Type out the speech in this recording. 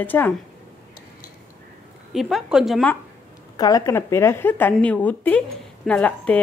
ஆச்சா? இப்போ கொஞ்சமாக கலக்கின பிறகு தண்ணி ஊற்றி நல்லா.